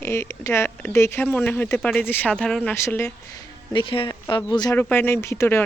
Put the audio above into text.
এটা দেখে মনে হতে পারে যে সাধারণ, আসলে দেখে বোঝার উপায় নেই ভিতরে।